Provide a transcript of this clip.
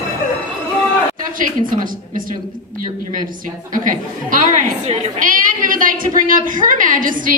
Stop shaking so much, Your Majesty. Okay. All right. And we would like to bring up Her Majesty.